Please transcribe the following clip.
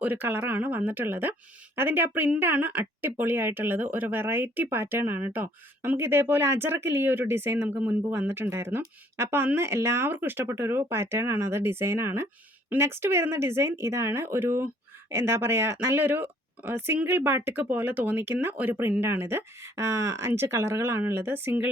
ഒരു കളറാണ് വന്നിട്ടുള്ളത്. അതിന്റെ ആ പ്രിന്റാണ് അടിപൊളിയായിട്ടുള്ളത്. ഒരു വെറൈറ്റി പാറ്റേൺ ആണ് കേട്ടോ. നമുക്ക് ഇതേപോലെ അജറക്കിൽ ഈ ഒരു ഡിസൈൻ നമുക്ക് മുൻപ് വന്നിട്ടുണ്ടായിരുന്നു. അപ്പോൾ അന്ന് എല്ലാവർക്കും ഇഷ്ടപ്പെട്ടൊരു പാറ്റേൺ ആണ് അത്, ഡിസൈനാണ്. നെക്സ്റ്റ് വരുന്ന ഡിസൈൻ ഇതാണ്. ഒരു എന്താ പറയുക, നല്ലൊരു സിംഗിൾ ബാട്ടിക്ക് പോലെ തോന്നിക്കുന്ന ഒരു പ്രിന്റാണിത്. 5 കളറുകളാണുള്ളത്. സിംഗിൾ.